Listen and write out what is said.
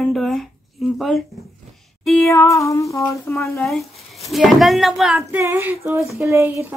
है सिंपल। ये हम और सामान लाए, ये अगर न आते हैं तो इसके लिए ये।